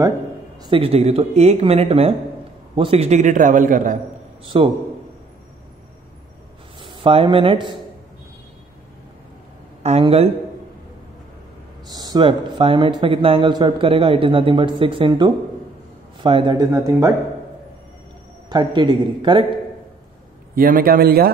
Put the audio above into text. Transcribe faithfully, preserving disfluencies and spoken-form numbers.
But six degree. तो एक minute में वो six degree travel कर रहा है। So five minutes angle swept, five minutes में कितना एंगल स्वेप्ट करेगा? It is nothing but six into five, that is nothing but thirty degree, correct. ये हमें क्या मिल गया?